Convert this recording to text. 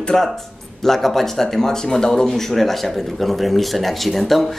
Intrat la capacitate maximă, dar o luăm ușurel așa, pentru că nu vrem nici să ne accidentăm.